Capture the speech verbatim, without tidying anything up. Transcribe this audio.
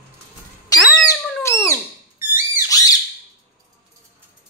Hi Munu.